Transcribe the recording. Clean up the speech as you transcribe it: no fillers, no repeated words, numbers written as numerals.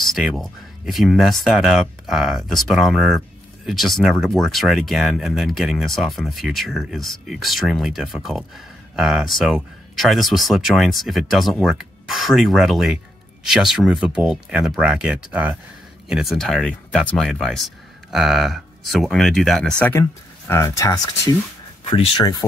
Stable. If you mess that up, the speedometer, it just never works right again, and then getting this off in the future is extremely difficult. So try this with slipjoints. If it doesn't work pretty readily, just remove the bolt and the bracket in its entirety. That's my advice. So I'm going to do that in a second. Task two, pretty straightforward.